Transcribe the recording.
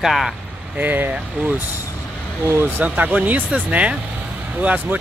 Os antagonistas, né? As